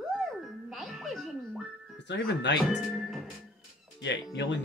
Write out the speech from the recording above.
Ooh, night vision. It's not even night. Yeah, you only